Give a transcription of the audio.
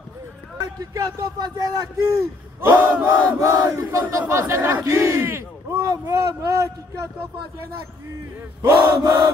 O que que eu tô fazendo aqui? Ô mamãe, o que eu tô fazendo aqui? Ô mamãe, o que que eu tô fazendo aqui? Ô mamãe.